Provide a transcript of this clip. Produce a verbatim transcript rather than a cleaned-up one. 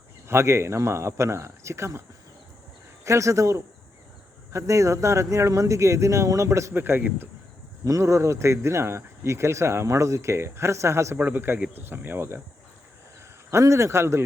ಹಾಗೆ ನಮ್ಮ ಅಪ್ಪನ ಚಿಕ್ಕಮ್ಮ ಕೆಲಸದವರು ಹದಿನೈದು ಹದಿನಾರು ಹದಿನೇಳು ಮಂದಿಗೆ ದಿನ ಉಣಬಡಿಸ್ಬೇಕಾಗಿತ್ತು. ಮುನ್ನೂರ ಅರವತ್ತೈದು ದಿನ ಈ ಕೆಲಸ ಮಾಡೋದಕ್ಕೆ ಹರಸಾಹಸ ಪಡಬೇಕಾಗಿತ್ತು ಸ್ವಾಮಿ. ಯಾವಾಗ ಅಂದಿನ ಕಾಲದಲ್ಲಿ.